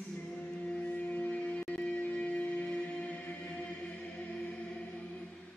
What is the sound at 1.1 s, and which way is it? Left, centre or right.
Music, left.